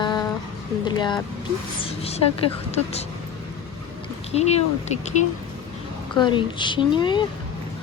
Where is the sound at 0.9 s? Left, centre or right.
Centre.